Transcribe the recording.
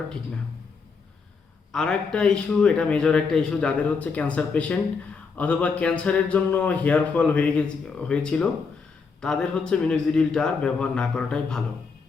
ঠিক না। আর একটা ইস্যু, এটা মেজর একটা ইস্যু, যাদের হচ্ছে ক্যান্সার পেশেন্ট অথবা ক্যান্সারের জন্য হেয়ার ফল হয়েছিল, তাদের হচ্ছে মিনোক্সিডিলটা আর ব্যবহার না করাটাই ভালো।